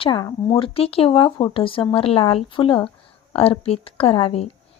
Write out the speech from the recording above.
मूर्ती किंवा फोटोसमोर लाल फुलं अर्पित करावे.